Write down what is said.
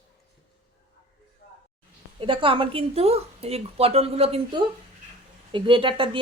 এ দেখো আমার কিন্তু এই পটলগুলো কিন্তু এই গ্রেটারটা দিয়ে।